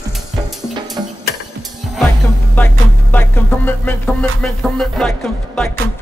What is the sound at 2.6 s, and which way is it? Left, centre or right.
Music, centre.